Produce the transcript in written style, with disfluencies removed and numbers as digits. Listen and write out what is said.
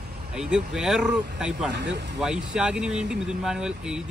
ഇത് വേറൊരു ടൈപ്പാണ്. ഇത് വൈശാഖിന് വേണ്ടി മിഥുൻ മാനുവൽ എഴുതി.